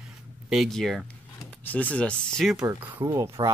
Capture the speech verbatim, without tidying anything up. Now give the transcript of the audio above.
figure. So this is a super cool product.